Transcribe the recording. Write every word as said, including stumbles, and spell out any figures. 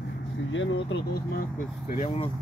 Si lleno otros dos más, pues serían unos.